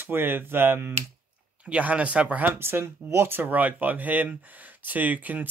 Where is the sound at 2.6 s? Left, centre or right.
Right.